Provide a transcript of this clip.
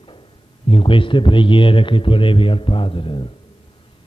In queste preghiere che tu elevi al Padre.